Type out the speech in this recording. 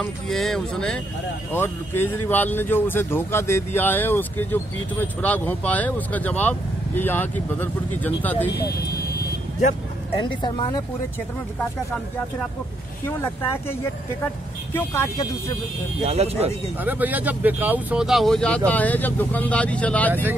किए हैं उसने, और केजरीवाल ने जो उसे धोखा दे दिया है, उसके जो पीठ में छुरा घोंपा है, उसका जवाब ये यहाँ की बदरपुर की जनता देगी। जब एनडी शर्मा ने पूरे क्षेत्र में विकास का काम किया, फिर आपको क्यों लगता है कि ये टिकट क्यों काट के दूसरे व्यक्ति को दे दी गई? अरे भैया, जब बिकाऊ सौदा हो जाता है, जब दुकानदारी चलाती।